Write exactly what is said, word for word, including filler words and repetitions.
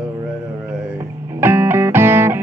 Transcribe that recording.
All right, all right.